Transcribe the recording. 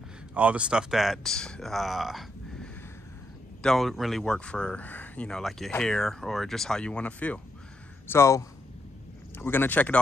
All the stuff that don't really work for, you know, like your hair or just how you want to feel. So we're gonna check it